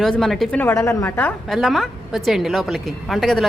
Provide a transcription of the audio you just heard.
ఈరోజు మన టిఫిన్ వడలన్నమాట. వెళ్దామా? వచ్చేయండి లోపలికి వంటగదిలో.